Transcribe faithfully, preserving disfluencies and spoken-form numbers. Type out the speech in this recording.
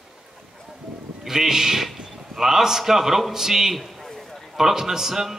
Když láska vroucí protne sen.